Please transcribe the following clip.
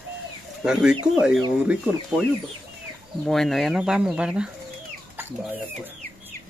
Está rico, ahí un rico el pollo. Bueno, ya nos vamos, ¿verdad? Vaya pues.